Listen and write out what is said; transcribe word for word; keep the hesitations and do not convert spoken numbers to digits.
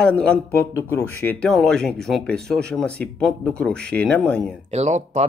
Lá no Ponto do Crochê. Tem uma loja em João Pessoa, chama-se Ponto do Crochê, né, manhã? É lotado.